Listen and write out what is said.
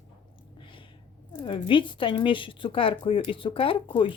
Відстань між цукеркою і цукеркою.